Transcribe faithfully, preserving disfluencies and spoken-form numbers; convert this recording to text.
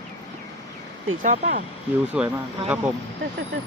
ตีชอบป่ะ วิวสวยมากครับผม